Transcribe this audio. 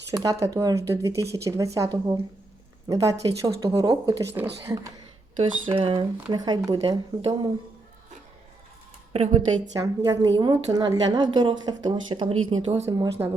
Що дата то аж до 2026 року, точніше. Тож нехай буде вдома. Пригодиться. Як не йому, то для нас, дорослих, тому що там різні дози можна.